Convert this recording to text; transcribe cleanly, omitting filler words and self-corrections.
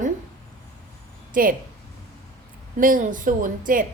7 107